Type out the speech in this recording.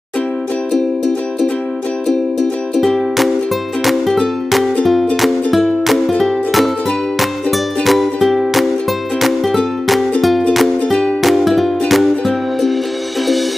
(no speech)